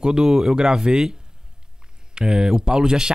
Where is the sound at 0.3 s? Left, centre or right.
Centre.